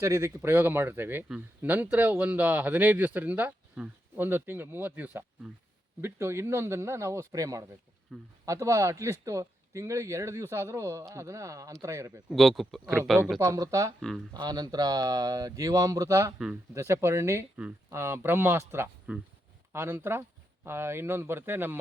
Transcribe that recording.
ಸರಿ, ಇದಕ್ಕೆ ಪ್ರಯೋಗ ಮಾಡಿರ್ತೇವೆ. ನಂತರ ಒಂದು 15 ದಿವಸದಿಂದ ಒಂದು ತಿಂಗಳು 30 ದಿವಸ ಬಿಟ್ಟು ಇನ್ನೊಂದನ್ನ ನಾವು ಸ್ಪ್ರೇ ಮಾಡಬೇಕು. ಅಥವಾ ಅಟ್ಲೀಸ್ಟ್ ತಿಂಗಳಿಗೆ 2 ದಿವಸ ಆದರೂ ಅದನ್ನ ಅಂತರ ಇರಬೇಕು. ಗೋಕೃಪಾಮೃತ, ಆ ನಂತರ ಜೀವಾಮೃತ, ದಶಪರ್ಣಿ, ಬ್ರಹ್ಮಾಸ್ತ್ರ, ಆ ನಂತರ ಇನ್ನೊಂದು ಬರುತ್ತೆ ನಮ್ಮ.